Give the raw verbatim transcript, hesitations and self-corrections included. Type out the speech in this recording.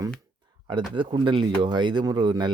அடுத்தது குண்டலினி யோகா. இதுவும் ஒரு நல்ல.